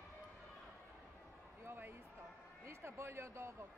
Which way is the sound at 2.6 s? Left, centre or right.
Right.